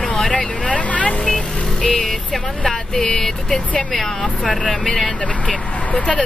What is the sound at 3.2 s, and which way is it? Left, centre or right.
Speech, centre.